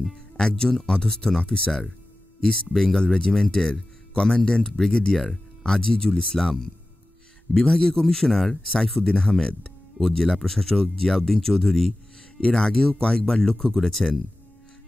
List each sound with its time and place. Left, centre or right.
0.1 s speech: centre
1.4 s speech: left
2.4 s speech: centre
4.1 s speech: centre